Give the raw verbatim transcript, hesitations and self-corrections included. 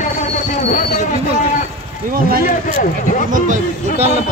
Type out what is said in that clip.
ବିମଲ ନାହିଁ, ବିମଲ ପାଇବୁ ଦୋକାନରେ।